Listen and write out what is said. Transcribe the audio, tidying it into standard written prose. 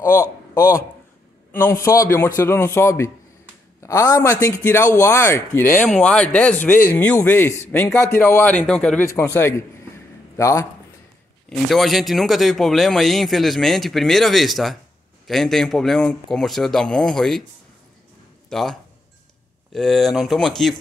Ó, ó, não sobe, o amortecedor não sobe. Ah, mas tem que tirar o ar. Tiremos o ar 10 vezes, 1000 vezes. Vem cá tirar o ar então, quero ver se consegue. Tá? Então a gente nunca teve problema aí, infelizmente. Primeira vez, tá? Que a gente tem um problema com o amortecedor da Monroe aí. Tá? É, não estamos aqui.